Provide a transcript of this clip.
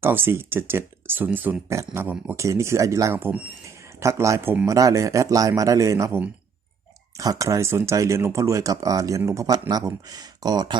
9477008นะผมโอเคนี่คือ ID ไลน์ของผม ทักไลน์ผมมาได้เลย add ไลน์มาได้เลยนะผม หากใครสนใจเหรียญหลวงพ่อรวยกับเหรียญหลวงพ่อพัดนะผมก็ทัก